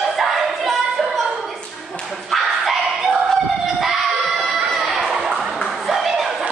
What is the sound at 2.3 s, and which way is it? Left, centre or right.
Dog, centre.